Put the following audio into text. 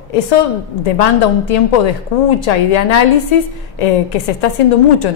Eso demanda un tiempo de escucha y de análisis que se está haciendo mucho.